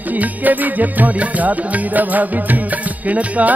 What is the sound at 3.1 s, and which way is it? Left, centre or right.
Music, right.